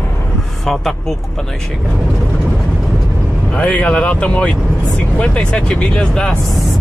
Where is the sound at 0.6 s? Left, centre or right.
Centre.